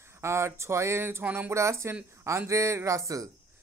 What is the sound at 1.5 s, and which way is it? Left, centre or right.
Speech, right.